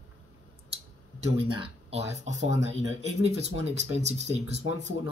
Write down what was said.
Doing that, I find that, you know, even if it's one expensive thing, because 149.